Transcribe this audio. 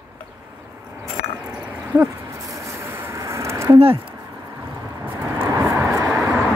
Look. Down there.